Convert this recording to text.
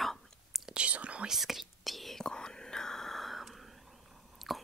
Ci sono iscritti con